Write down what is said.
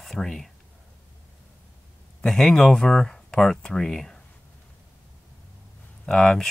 3. The Hangover Part 3. I'm